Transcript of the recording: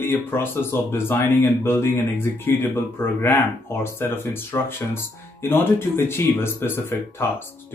A process of designing and building an executable program or set of instructions in order to achieve a specific task.